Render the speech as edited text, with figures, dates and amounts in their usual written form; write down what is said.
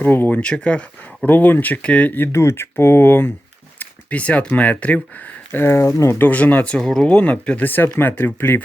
Рулончиках. Рулончики йдуть по 50 метрів. Ну, довжина цього рулона 50 метрів плівки.